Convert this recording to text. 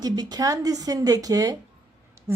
Gibi kendisindeki.